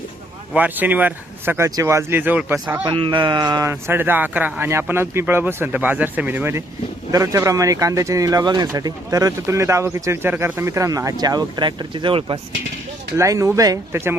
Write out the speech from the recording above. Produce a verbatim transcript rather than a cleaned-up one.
वार शनिवार, सकाळचे वाजले जवळपास आपण अं, साडे दहा अकरा आणि आपण आज पिंपळगाव बसवंत बाजार समितीमध्ये दररोजच्या प्रमाणे कांद्याचे निलाव बघण्यासाठी. दररोजच्या तुलनेत आवकेचा विचार करता मित्रांनो, आजची आवक ट्रॅक्टरची जवळपास लाईन उभे आहे, त्याच्यामुळे.